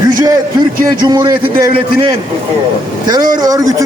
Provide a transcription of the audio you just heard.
Yüce Türkiye Cumhuriyeti Devleti'nin terör örgütü.